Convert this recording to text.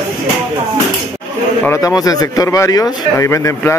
Ahora estamos en sector varios, ahí venden plátanos.